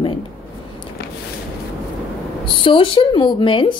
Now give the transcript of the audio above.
Social movements.